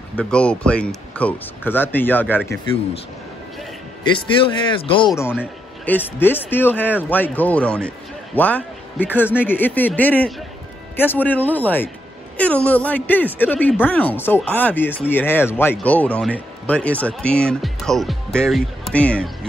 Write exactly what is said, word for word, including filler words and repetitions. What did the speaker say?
The gold plating coats, because I think y'all got it confused. It still has gold on it. It's this still has white gold on it. Why? Because, nigga, if it didn't, guess what it'll look like? It'll look like this. It'll be brown. So obviously it has white gold on it, but it's a thin coat, very thin. You